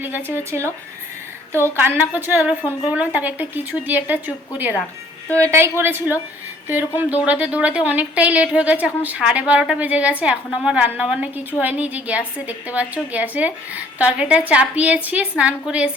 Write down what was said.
গেছে ছিল, তো কান্না করছিল। তারপরে ফোন করে বললাম তাকে একটা কিছু দিয়ে একটা চুপ করিয়ে রাখ, তো এটাই করেছিল। তো এরকম দৌড়াতে দৌড়াতে অনেকটাই লেট হয়ে গেছে, এখন 12:30 বেজে গেছে। এখন আমার রান্না বান্না কিছু হয়নি। যে গ্যাসে দেখতে পাচ্ছ, গ্যাসে তরকারিটা চাপিয়েছি, স্নান করে এসে।